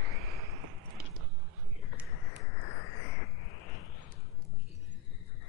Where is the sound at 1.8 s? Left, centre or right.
Left.